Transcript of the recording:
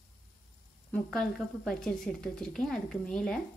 3/4 cup பச்சரிசி எடுத்து வச்சுருக்கேன். அதுக்கு மேலே